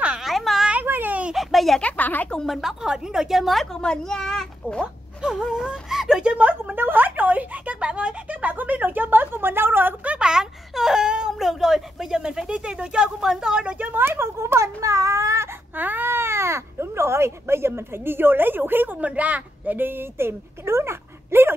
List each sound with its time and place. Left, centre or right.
0.2 s a sound: centre
0.8 s a sound: right
1.3 s a sound: centre
1.8 s speech: left
2.4 s speech: centre
3.8 s speech: centre
5.2 s speech: centre
6.2 s speech: right
10.0 s speech: centre
13.7 s speech: right
14.0 s speech: right
15.7 s speech: right